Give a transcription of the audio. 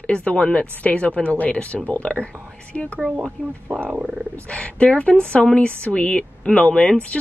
Is the one that stays open the latest in Boulder. Oh, I see a girl walking with flowers. There have been so many sweet moments.